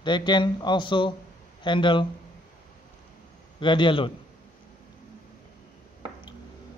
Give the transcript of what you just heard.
They can also handle radial load.